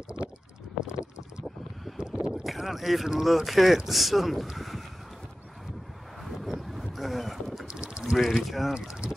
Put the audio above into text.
I can't even locate the sun. Really can't.